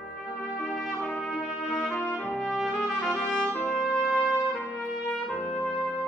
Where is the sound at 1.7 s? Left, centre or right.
Centre.